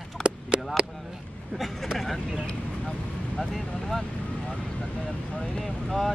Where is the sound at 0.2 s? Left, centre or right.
Right.